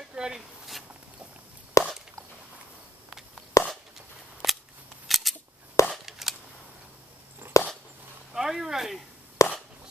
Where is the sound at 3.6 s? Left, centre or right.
Left.